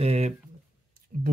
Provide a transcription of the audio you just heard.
Bu.